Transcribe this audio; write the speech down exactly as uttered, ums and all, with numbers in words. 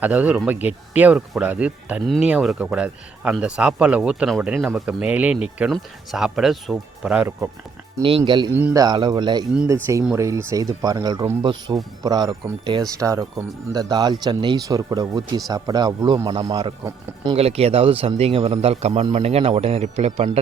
அதாவது ரொம்ப கெட்டியாகவும் இருக்கக்கூடாது, தண்ணியாகவும் இருக்கக்கூடாது. அந்த சாப்பாடில் ஊற்றின உடனே நமக்கு மேலே நிற்கணும், சாப்பிட சூப்பராக இருக்கும். நீங்கள் இந்த அளவில் இந்த செய்முறையில் செய்து பாருங்கள், ரொம்ப சூப்பராக இருக்கும், டேஸ்ட்டாக இருக்கும். இந்த தால்ச்சா நெய் சோறு கூட ஊற்றி சாப்பிட அவ்வளோ மணமாக இருக்கும். உங்களுக்கு ஏதாவது சந்தேகம் இருந்தால் கமெண்ட் பண்ணுங்கள், நான் உடனே ரிப்ளை பண்ணுறேன்.